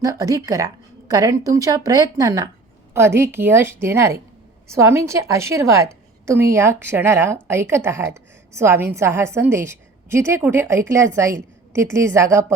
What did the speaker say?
अधिक करा, कारण तुमच्या प्रयत्नांना अधिक यश देणारे स्वामींचे आशीर्वाद तुम्ही या क्षणाला ऐकत आहात. स्वामींचा हा संदेश जिथे कुठे ऐकल्या जाईल तिथली जागा.